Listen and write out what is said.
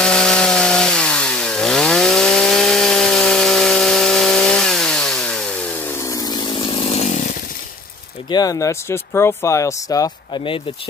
Again, that's just profile stuff. I made the